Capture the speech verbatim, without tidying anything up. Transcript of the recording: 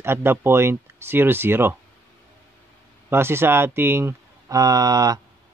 At the point zero zero. Base sa ating uh,